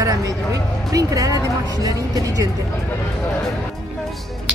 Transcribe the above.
Mediului prin crearea de mașinării inteligente.